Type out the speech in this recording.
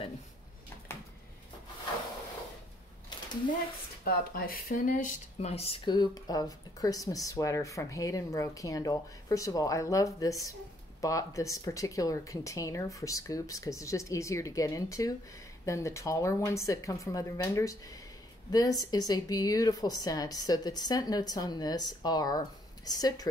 Next up, I finished my scoop of a Christmas sweater from Hayden Rowe Candle. First of all, I love this particular container for scoops because it's just easier to get into than the taller ones that come from other vendors. This is a beautiful scent. So the scent notes on this are citrus.